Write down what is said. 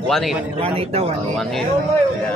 1.8. 1.8 daw, 1.8. 1.8. Ayan.